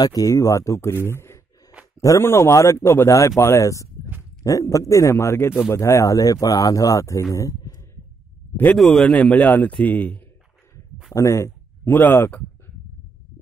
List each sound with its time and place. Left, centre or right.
0.0 s speech: left
8.7 s speech: centre
9.0 s speech: centre
11.1 s speech: left